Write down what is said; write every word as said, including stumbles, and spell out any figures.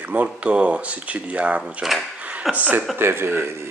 Molto siciliano, cioè sette veri.